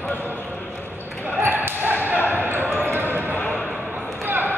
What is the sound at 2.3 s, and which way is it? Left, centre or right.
Basketball bounce, right.